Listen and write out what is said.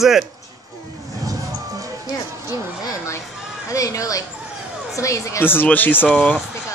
It. Yeah, even then, like, how do they know, like, something isn't gonna This is what she saw.